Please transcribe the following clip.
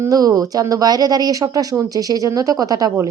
চান্দু বাইরে দাঁড়িয়ে সবটা শুনছে, সেই জন্য তো কথাটা বলে।